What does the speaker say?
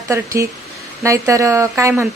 तर ठीक, नाहीतर काय म्हणतात.